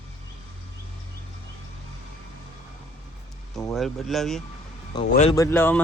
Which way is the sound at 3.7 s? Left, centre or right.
Centre.